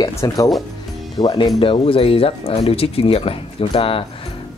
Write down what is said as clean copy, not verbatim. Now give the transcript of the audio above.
Sân khấu ấy, các bạn nên đấu dây jack Neutrik chuyên nghiệp này. Chúng ta.